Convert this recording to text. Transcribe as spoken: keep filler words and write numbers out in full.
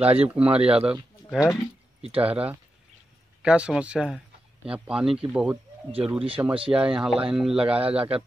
राजीव कुमार यादव। घर? इटहरा। क्या समस्या है? यहाँ पानी की बहुत ज़रूरी समस्या है। यहाँ लाइन लगाया जाकर।